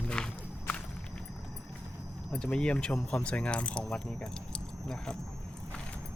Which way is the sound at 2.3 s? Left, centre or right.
Centre.